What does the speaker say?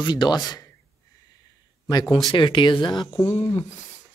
Duvidosa. Mas com certeza com.